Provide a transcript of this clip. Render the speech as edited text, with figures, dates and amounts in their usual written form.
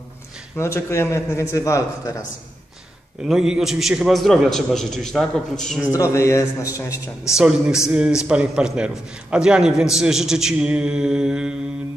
No oczekujemy jak najwięcej walk teraz. No i oczywiście chyba zdrowia trzeba życzyć, tak? Oprócz Zdrowie jest na szczęście. Solidnych sparring partnerów. Adrianie, więc życzę Ci